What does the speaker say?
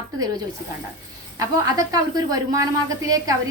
തരുമോ ചോദിച്ചിട്ടുണ്ട്. അപ്പോൾ അതൊക്കെ അവർക്കൊരു വരുമാന മാർഗത്തിലേക്ക് അവർ.